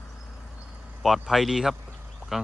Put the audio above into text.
ปลอดภัยดีครับ